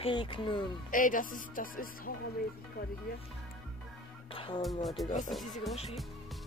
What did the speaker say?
Regnen. Ey, das ist horrormäßig gerade hier. Hammer, Digga. Was sind diese Geräusche hier?